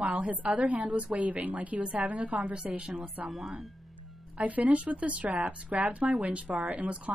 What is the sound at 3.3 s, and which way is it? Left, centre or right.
Speech, centre.